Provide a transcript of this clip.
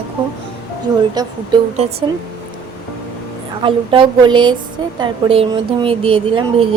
দেখো ঝোলটা ফুটে উঠেছে, আলুটাও গলে এসছে। তারপরে এর মধ্যে আমি দিয়ে দিলাম ভেজে।